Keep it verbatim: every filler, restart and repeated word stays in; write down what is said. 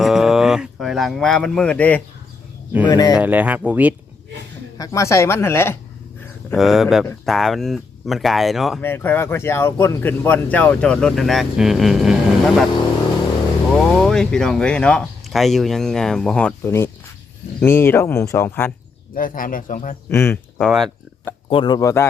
อ ถอยหลังมามันมืดเด้ มือแน่ แต่แล้วฮักบ่วิด หักมาใส่มันนั่นแหละ เออ แบบตามันมันไกลเนาะ แม่นค่อยว่าค่อยสิเอาก้นขึ้นบอนเจ้าจอดรถนั่นนะ อืมอืมอืมอืม มันแบบโอ้ยพี่น้องเอ้ยเนาะ ใครอยู่ยังอ่าบ่ฮอดตัวนี้ มีดอกหมุงสองพัน ได้ถามได้สองพัน อืมเพราะว่าก้นรถบ่ต้า